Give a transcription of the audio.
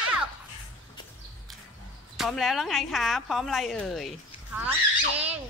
พร้อมแล้วแล้วไงคะ พร้อมอะไรเอ่ย พร้อมเพลง